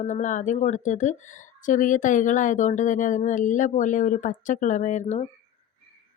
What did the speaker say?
നമ്മൾ ആദ്യം കൊടുത്തത് ചെറിയ തൈകളായതുകൊണ്ട് തന്നെ അതിന് നല്ല പോലെ ഒരു പച്ച കളറായിരുന്നു.